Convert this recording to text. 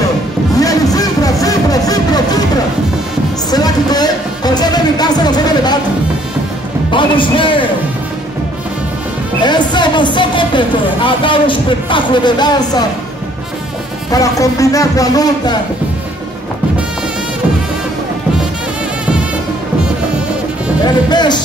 E ele vibra, vibra, vibra, vibra. Será que conforme ele dança, conforme ele bate? Vamos ver. Esse é o Massoko Pepe a dar um espetáculo de dança para combinar com a luta. Ele mexe.